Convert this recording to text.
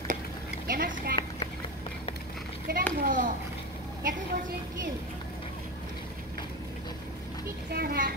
山下、背番号159、ピッチャーは。